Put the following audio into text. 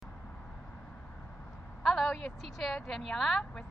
Hallo, hier ist Teacher Daniela with